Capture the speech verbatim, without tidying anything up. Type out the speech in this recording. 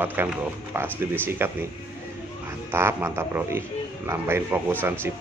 Kan bro, pasti disikat nih. Mantap, mantap bro. Ih, nambahin fokusan si.